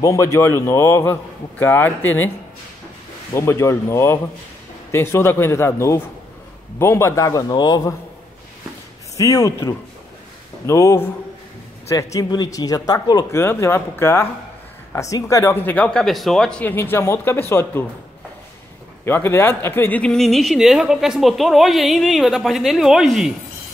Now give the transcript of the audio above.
Bomba de óleo nova, o cárter, né? Bomba de óleo nova, tensor da corrente novo, bomba d'água nova, filtro novo, certinho, bonitinho. Já tá colocando, já vai pro carro. Assim que o Carioca entregar o cabeçote, a gente já monta o cabeçote, turma. Eu acredito que o menininho chinês vai colocar esse motor hoje ainda, hein? Vai dar partida nele hoje.